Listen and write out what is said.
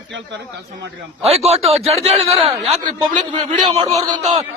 High court judge ಹೇಳಿದಾರೆ, ಯಾಕ್ರಿ public video ಮಾಡಬಾರ್ದು ಅಂತ.